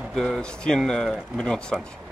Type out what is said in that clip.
60 مليون سنتيم.